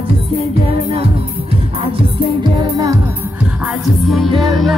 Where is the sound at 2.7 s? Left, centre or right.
Centre.